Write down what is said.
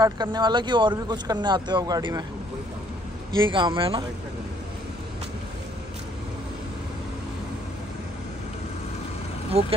Start करने वाला कि और भी कुछ करने आते हो आप गाड़ी में? यही काम है ना। वो क्या?